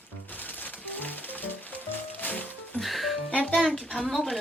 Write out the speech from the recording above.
랄랄한테 밥 먹을래.